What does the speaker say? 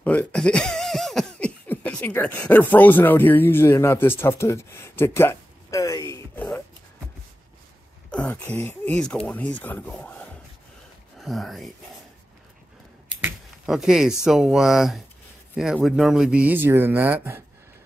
But I think they're frozen out here. Usually they're not this tough to cut. Okay, he's going. He's going to go. All right. Okay, so yeah, it would normally be easier than that.